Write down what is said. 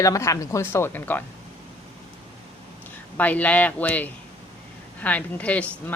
เรามาถามถึงคนโสดกันก่อน ใบแรกเว้ย High Priestess.